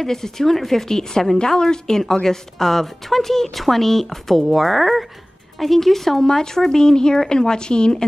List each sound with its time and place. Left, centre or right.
0.0 s a woman's voice: centre